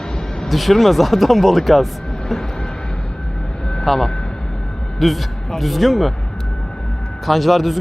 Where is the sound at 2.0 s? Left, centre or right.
Left.